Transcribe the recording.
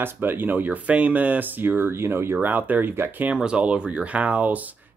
But, you know, you're famous, you're out there, you've got cameras all over your house.